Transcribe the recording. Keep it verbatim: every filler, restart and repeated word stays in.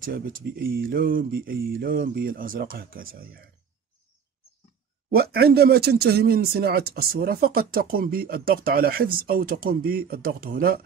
كتابة بأي لون، بأي لون، بالأزرق هكذا يعني. وعندما تنتهي من صناعة الصورة فقط تقوم بالضغط على حفظ أو تقوم بالضغط هنا.